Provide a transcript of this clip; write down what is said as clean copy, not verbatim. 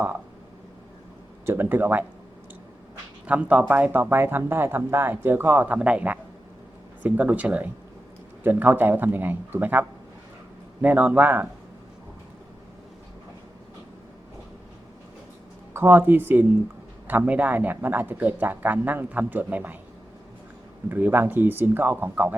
จดบันทึกเอาไว้ ทำต่อไปต่อไปทำได้ทำได้ เจอข้อทำไม่ได้อีกแล้ว ซินก็ดูเฉลย จนเข้าใจว่าทำยังไง ถูกไหมครับ แน่นอนว่า ข้อที่ซินทำไม่ได้เนี่ย มันอาจจะเกิดจากการนั่งทำโจทย์ใหม่ ๆ หรือบางทีซินก็เอาของเก่า